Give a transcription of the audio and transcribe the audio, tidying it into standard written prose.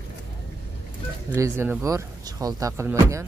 Rezini bor, chihol taqilmagan.